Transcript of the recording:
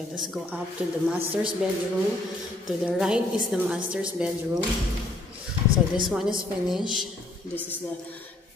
Let us go up to the master's bedroom. To the right is the master's bedroom. So this one is finished. This is the